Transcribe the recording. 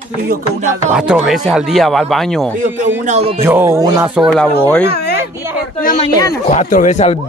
Y yo que una. 4 veces al día va al baño. Yo que una o dos veces. Yo una sola voy. La mañana. 4 veces al